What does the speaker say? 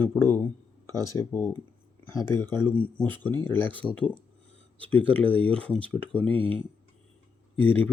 అప్పుడు కాసేపు హ్యాపీగా కళ్ళు మూసుకొని రిలాక్స్ అవుతూ స్పీకర్ లేదా ఇయర్ ఫోన్స్ పెట్టుకొని ఇది రిపీట్.